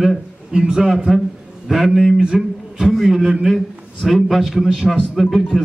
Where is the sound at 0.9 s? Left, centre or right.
Centre.